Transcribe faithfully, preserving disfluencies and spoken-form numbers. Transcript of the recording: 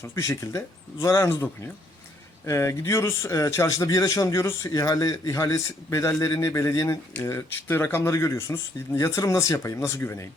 Bir şekilde zararınız dokunuyor. E, gidiyoruz e, çarşıda bir yer açalım diyoruz. İhale, ihale bedellerini, belediyenin e, çıktığı rakamları görüyorsunuz. Yatırım nasıl yapayım, nasıl güveneyim?